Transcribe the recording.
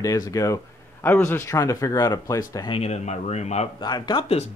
Days ago. I was just trying to figure out a place to hang it in my room. I've got this